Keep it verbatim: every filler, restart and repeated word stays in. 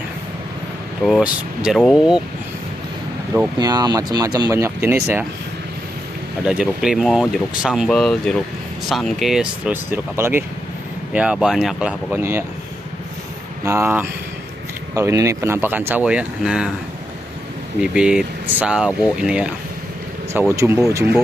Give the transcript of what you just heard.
Terus jeruk, jeruknya macam-macam, banyak jenis ya. Ada jeruk limau, jeruk sambal, jeruk sunkist, terus jeruk apa lagi? Ya banyak lah pokoknya ya. Nah, kalau ini nih penampakan sawo ya. Nah, bibit sawo ini ya. Sawo jumbo jumbo.